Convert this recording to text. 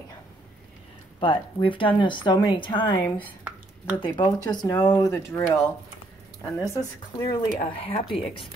But we've done this so many times that they both just know the drill. And this is clearly a happy experience.